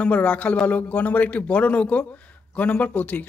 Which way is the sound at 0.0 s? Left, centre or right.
Centre.